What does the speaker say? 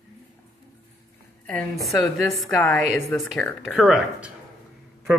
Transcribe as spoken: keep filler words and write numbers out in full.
And so this guy is this character. Correct.